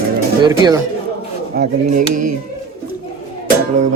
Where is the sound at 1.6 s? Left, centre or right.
Right.